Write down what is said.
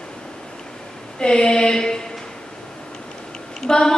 Vamos.